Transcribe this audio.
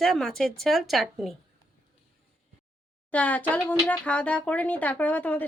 মাছের ঝাল, চাটনি। তা চলো বন্ধুরা, খাওয়া দাওয়া করে নিই, তারপর আবার তোমাদের।